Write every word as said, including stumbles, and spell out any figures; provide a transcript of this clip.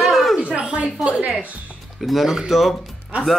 تشرب مي فوق ليش؟ بدنا نكتب.